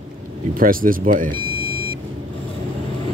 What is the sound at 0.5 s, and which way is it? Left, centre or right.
Speech, right.